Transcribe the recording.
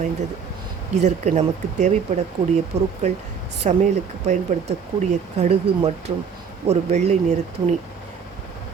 வாய்ந்தது. இதற்கு நமக்கு தேவைப்படக்கூடிய பொருட்கள் சமையலுக்கு பயன்படுத்தக்கூடிய கடுகு மற்றும் ஒரு வெள்ளை நிற துணி.